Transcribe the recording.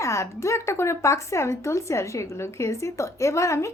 আর দু একটা করে পাকছে, আমি তুলছি আর সেগুলো খেয়েছি। তো এবার আমি